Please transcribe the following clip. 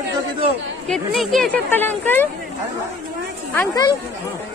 कितने की है चप्पल अंकल? अंकल?